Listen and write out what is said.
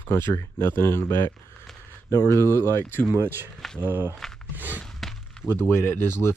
Country, nothing in the back. Don't really look like too much with the way that this lift.